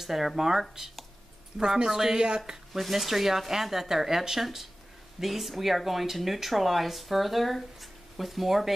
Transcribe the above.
That are marked properly. With Mr. Yuck. With Mr. Yuck, and that they're etchant. These we are going to neutralize further with more